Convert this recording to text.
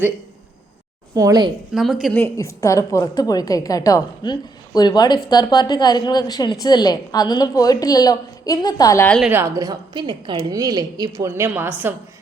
മോളെ, നമുക്കിന്ന് ഇഫ്താർ പുറത്ത് പോയി കഴിക്കാട്ടോ. ഒരുപാട് ഇഫ്താർ പാർട്ടി കാര്യങ്ങളൊക്കെ ക്ഷണിച്ചതല്ലേ, അന്നൊന്നും പോയിട്ടില്ലല്ലോ. ഇന്ന് തലാലിനൊരു ആഗ്രഹം. പിന്നെ കഴിഞ്ഞില്ലേ ഈ പുണ്യമാസം.